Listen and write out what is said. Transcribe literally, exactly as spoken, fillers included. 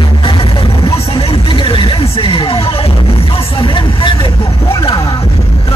Orgullosamente guerrerense, orgullosamente de Cocula.